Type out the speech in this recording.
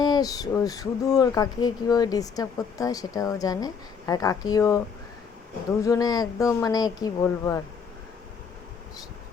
শুধু ওর কাকিকে কীভাবে ডিস্টার্ব করতে হয় সেটাও জানে, আর কাকিও, দুজনে একদম মানে কি বলবো আর।